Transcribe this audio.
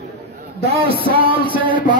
10 साल से।